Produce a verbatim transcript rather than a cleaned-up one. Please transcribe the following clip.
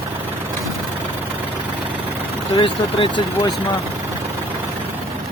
триста тридцять восьма.